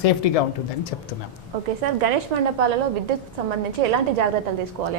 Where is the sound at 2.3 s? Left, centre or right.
Right.